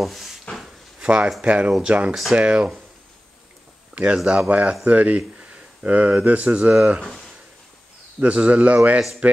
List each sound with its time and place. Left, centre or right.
0.0 s a sound: centre
1.0 s a man's voice: right
3.9 s a man's voice: centre
7.0 s speech: centre
8.2 s a man's voice: right